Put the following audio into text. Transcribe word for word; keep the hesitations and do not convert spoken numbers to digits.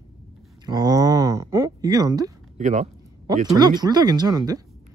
아, 어? 이게 난데? 이게 나? 어? 둘 다 이게 정리- 둘 다 괜찮은데?